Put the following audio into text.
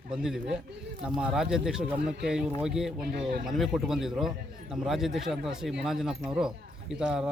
ಬಂದಿದ್ದೀವಿ. ನಮ್ಮ ರಾಜ್ಯಾಧ್ಯಕ್ಷರ ಗಮನಕ್ಕೆ ಇವರು ಹೋಗಿ ಒಂದು ಮನವಿ ಕೊಟ್ಟು ಬಂದಿದ್ದರು. ನಮ್ಮ ರಾಜ್ಯಾಧ್ಯಕ್ಷ ಅಂತ ಶ್ರೀ ಮುನಾಂಜನಪ್ಪನವರು ಈ ಥರ.